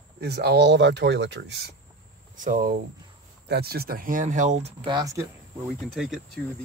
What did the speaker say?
Is all of our toiletries. So that's just a handheld basket where we can take it to the